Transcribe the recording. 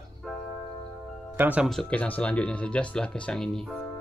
Sekarang saya masuk case yang selanjutnya saja setelah case yang ini.